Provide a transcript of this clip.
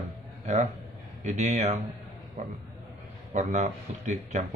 Ya, ini yang warna putih campur.